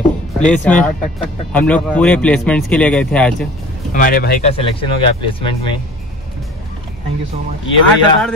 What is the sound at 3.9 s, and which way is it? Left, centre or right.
Speech, left.